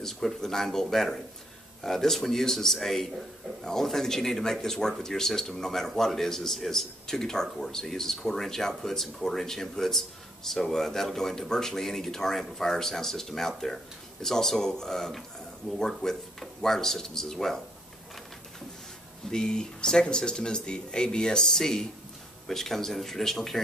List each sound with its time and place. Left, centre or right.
0.0 s a man's voice: centre
19.3 s a man's voice: centre